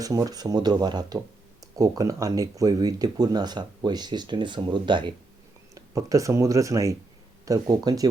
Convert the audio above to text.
समोर समुद्र उभा राहतो. कोकण अनेक वैविध्यपूर्ण असा वैशिष्ट्याने समृद्ध आहे. फक्त समुद्रच नाही तर कोकणचे.